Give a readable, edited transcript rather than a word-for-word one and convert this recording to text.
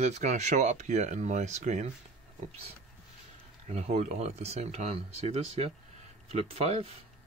It's going to show up here in my screen. Oops. I'm going to hold all at the same time. See this here? Flip 5.